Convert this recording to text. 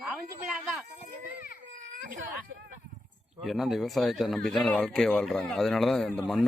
ஏன்னா அந்த விவசாயத்தை நம்பி தான் அந்த வாழ்க்கையை வாழ்கிறாங்க. அதனால தான் அந்த மண்.